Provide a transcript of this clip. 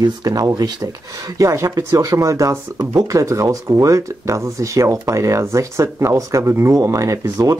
Ist genau richtig. Ja, ich habe jetzt hier auch schon mal das Booklet rausgeholt, dass es sich hier auch bei der 16. Ausgabe nur um eine Episoden